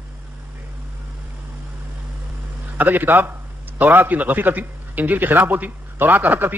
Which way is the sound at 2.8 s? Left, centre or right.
Right.